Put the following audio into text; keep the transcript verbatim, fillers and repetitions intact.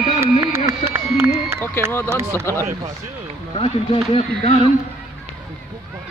Darren May there, six three eight. Okay, well done, son. Cracking job there from Darren.